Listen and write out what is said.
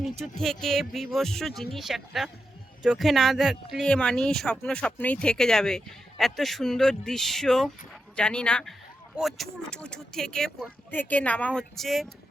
নিচু থেকে বীভৎস জিনিস একটা চোখে না দেখলে মানে স্বপ্ন স্বপ্নই থেকে যাবে। এত সুন্দর দৃশ্য, জানি না। প্রচুর উঁচু উঁচু থেকে থেকে নামা হচ্ছে।